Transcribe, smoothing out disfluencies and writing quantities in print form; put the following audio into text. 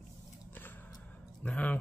Now